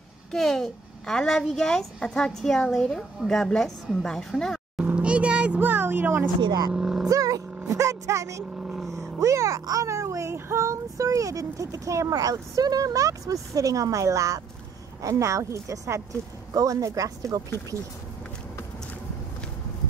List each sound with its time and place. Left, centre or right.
0.3 s a child's voice: centre
4.7 s vehicle: right
5.6 s a sound: right
6.7 s vehicle: centre
7.1 s vehicle: right
7.6 s speech: right
8.5 s speech: centre
8.8 s child singing: right
16.5 s speech: right